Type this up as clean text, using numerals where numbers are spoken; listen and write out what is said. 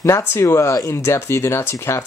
Not too in-depth either, not too